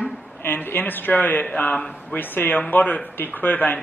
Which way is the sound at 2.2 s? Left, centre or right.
Left.